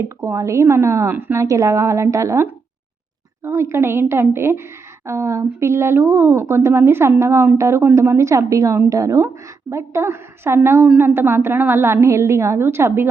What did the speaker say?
పెట్టుకోవాలి మనకి ఎలా కావాలంటే అలా. సో ఇక్కడ ఏంటంటే పిల్లలు కొంతమంది సన్నగా ఉంటారు, కొంతమంది చబ్బీగా ఉంటారు. బట్ సన్నగా ఉన్నంత మాత్రాన వాళ్ళు అన్హెల్దీ కాదు, చబ్బీగా.